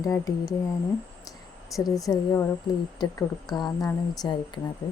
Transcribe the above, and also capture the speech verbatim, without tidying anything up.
അടിയിൽ ഞാൻ ചെറിയ ചെറിയ ഓരോ പ്ലീറ്റ് ഇട്ട് കൊടുക്കാമെന്നാണ് വിചാരിക്കുന്നത്.